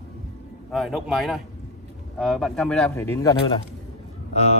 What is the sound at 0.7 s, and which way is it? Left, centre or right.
Speech, centre.